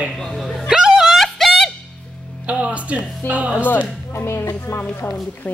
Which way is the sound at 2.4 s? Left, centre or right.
Right.